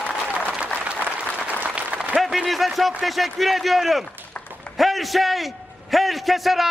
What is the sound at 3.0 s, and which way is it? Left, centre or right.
A man's voice, centre.